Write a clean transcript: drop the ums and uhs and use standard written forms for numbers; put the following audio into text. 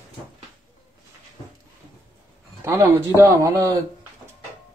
打两个鸡蛋，完了。